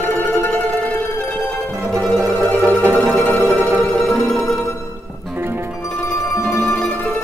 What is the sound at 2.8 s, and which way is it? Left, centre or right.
Music, right.